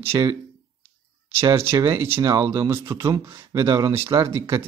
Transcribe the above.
Çerçeve içine aldığımız tutum ve davranışlar dikkat.